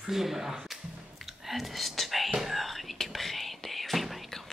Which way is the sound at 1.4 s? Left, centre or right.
Centre.